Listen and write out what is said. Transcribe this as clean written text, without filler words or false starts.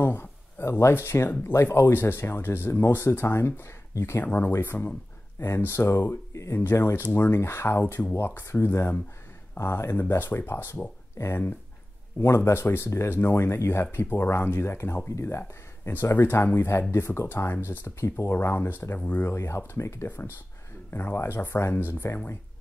Life always has challenges, and most of the time you can't run away from them. And so in general, it's learning how to walk through them in the best way possible. And one of the best ways to do that is knowing that you have people around you that can help you do that. And so every time we've had difficult times, it's the people around us that have really helped to make a difference in our lives, our friends and family.